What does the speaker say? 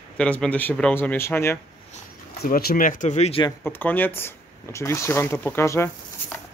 Teraz będę się brał za mieszanie. Zobaczymy, jak to wyjdzie pod koniec. Oczywiście wam to pokażę.